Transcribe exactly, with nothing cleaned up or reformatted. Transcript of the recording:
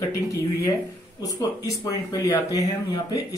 Cutting की हुई है उसको इस पॉइंट पे ले आते हैं हम यहाँ पे।